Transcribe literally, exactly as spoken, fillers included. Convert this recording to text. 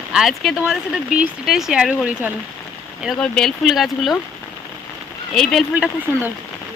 আজকে তোমাদের সাথে বৃষ্টিটাই শেয়ার করি, চলো। এরকম বেলফুল গাছগুলো, এই বেলফুলটা খুব সুন্দর।